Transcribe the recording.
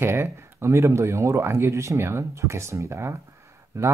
이렇게 음 이름도 영어로 암기해 주시면 좋겠습니다.